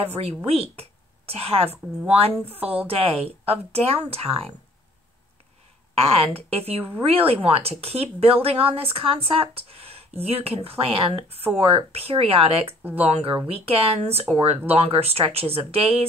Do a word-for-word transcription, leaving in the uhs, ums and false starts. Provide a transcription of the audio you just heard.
Every week to have one full day of downtime. And if you really want to keep building on this concept, you can plan for periodic longer weekends or longer stretches of days.